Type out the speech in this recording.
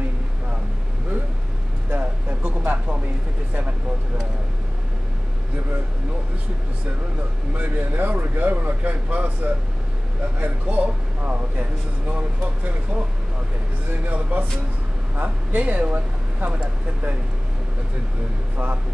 Who? The Google Map told me 57 go to the Yeah, but not this 57. Maybe an hour ago when I came past at 8 o'clock. Oh, okay. This is 9 o'clock, 10 o'clock. Okay. Is there any other buses? Huh? Yeah, what coming at 10:30. At 10:30. So I have to.